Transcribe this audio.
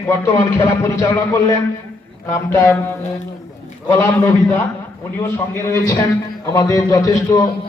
বর্তমান খেলা পরিচালনা করলেন, নামটা কলাম নবিদা, উনিও সঙ্গে রয়েছেন। আমাদের যথেষ্ট।